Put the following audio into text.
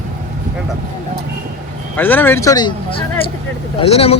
വേണ്ട. വഴുതന മേടിച്ചോടി. വഴുതന നമുക്ക്.